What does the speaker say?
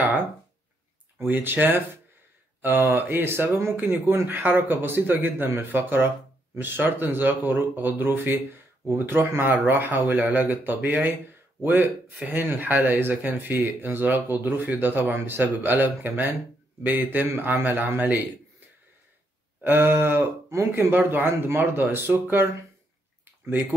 ويتشاف إيه السبب. ممكن يكون حركة بسيطة جدا من الفقرة، مش شرط انزلاق غضروفي، وبتروح مع الراحة والعلاج الطبيعي. وفي حين الحالة إذا كان في انزلاق غضروفي، ده طبعا بسبب ألم كمان، بيتم عمل عملية. ممكن برضو عند مرضى السكر بيكون.